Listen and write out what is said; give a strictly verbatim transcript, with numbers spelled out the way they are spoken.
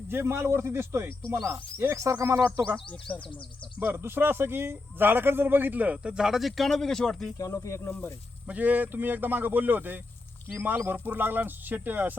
जे माल वरती दिसतोय तुम्हाला एकसारखा माल वाटतो का? एकसारखा माल आहे सर. बरं, दुसरं असं की झाडाकडे जर बघितलं तर झाडाची कॅनोपी कशी वाटती? कॅनोपी एक नंबर आहे. म्हणजे तुम्ही एकदा मागे बोलले होते की माल भरपूर लागला आणि शेट.